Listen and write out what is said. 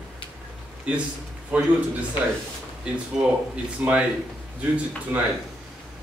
It's for you to decide. It's my duty tonight.